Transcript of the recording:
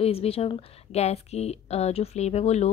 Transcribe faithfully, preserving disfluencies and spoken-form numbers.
तो इस बीच हम गैस की जो फ्लेम है वो लो।